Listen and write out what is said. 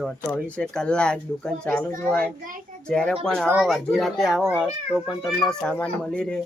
24 કલાક દુકાન ચાલુ જ હોય. જ્યારે પણ આવો, અડધી રાતે આવો તો પણ તમને સામાન મળી રહે.